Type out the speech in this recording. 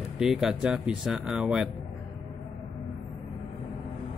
Jadi kaca bisa awet.